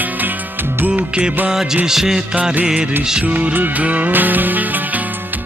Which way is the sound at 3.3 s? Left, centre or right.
Right.